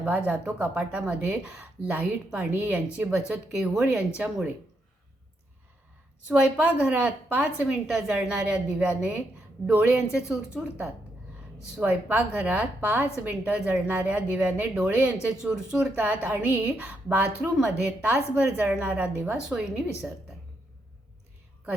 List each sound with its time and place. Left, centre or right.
0.0 s a woman's voice: right
6.2 s a woman's voice: centre
11.8 s a woman's voice: right
16.0 s a woman's voice: right
19.4 s a woman's voice: centre